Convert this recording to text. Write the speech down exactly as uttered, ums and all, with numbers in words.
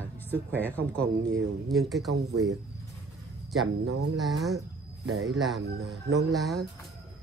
Sức khỏe không còn nhiều nhưng cái công việc chầm nón lá để làm nón lá.